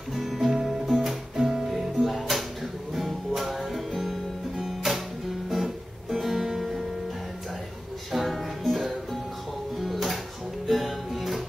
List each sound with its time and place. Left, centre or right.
0.2 s music: centre
1.3 s music: right
1.7 s music: centre
5.5 s guitar: centre
8.1 s music: centre